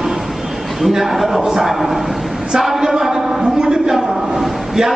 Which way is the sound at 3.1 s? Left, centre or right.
Right.